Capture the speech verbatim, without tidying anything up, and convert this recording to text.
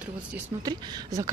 Вот здесь внутри закрыт.